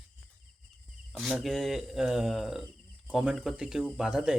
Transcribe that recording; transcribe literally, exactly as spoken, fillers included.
আপনাকে কমেন্ট করতে কেউ বাধা দেয়?